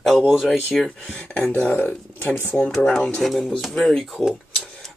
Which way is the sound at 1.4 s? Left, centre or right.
Left.